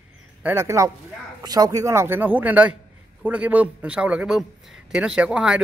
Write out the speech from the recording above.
Đấy là cái lọc. Sau khi có lọc thì nó hút lên đây, hút lên cái bơm, đằng sau là cái bơm. Thì nó sẽ có hai đường.